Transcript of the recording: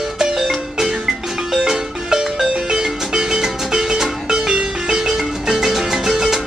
(no speech)